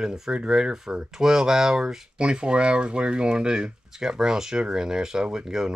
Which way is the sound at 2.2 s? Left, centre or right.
Right.